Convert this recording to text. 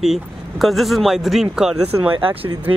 Because this is my dream car. This is my actually dream.